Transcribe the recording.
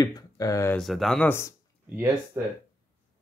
Za danas jeste.